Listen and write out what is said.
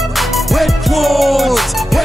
Wet.